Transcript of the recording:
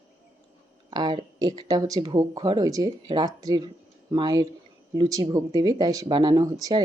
আর একটা হচ্ছে ভোগ ঘর, ওই যে রাত্রির মায়ের লুচি ভোগ দেবে তাই বানানো হচ্ছে। আর